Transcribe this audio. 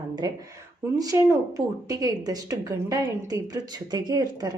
ಅಂದರೆ ಹುಣಸೆಹಣ್ಣು ಉಪ್ಪು ಒಟ್ಟಿಗೆ ಇದ್ದಷ್ಟು ಗಂಡ ಹೆಂಡತಿ ಇಬ್ಬರು ಜೊತೆಗೇ ಇರ್ತಾರೆ.